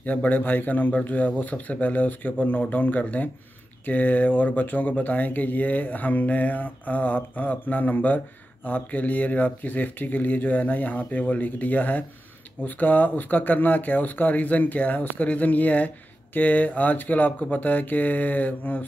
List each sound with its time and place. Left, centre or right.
0.0 s speech: left